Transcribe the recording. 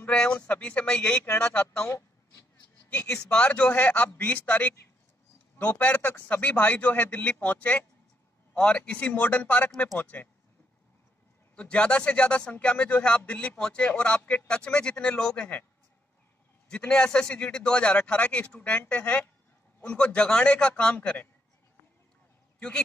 रहे हैं उन सभी से मैं यही कहना चाहता हूं कि इस बार जो है आप 20 तारीख दोपहर तक सभी भाई जो है दिल्ली पहुंचे और इसी मॉडर्न पार्क में पहुंचे। तो ज़्यादा से ज़्यादा संख्या में जो है आप दिल्ली पहुंचे और आपके टच में जितने लोग हैं, जितने SSC GD 2018 के स्टूडेंट हैं, उनको जगाने का काम करें, क्योंकि।